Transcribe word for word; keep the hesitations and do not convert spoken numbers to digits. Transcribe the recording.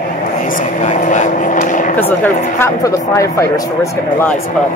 Why is that guy clapping? Because they're clapping for the firefighters for risking their lives, pup.